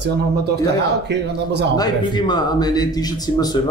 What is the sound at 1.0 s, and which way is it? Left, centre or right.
Speech, right.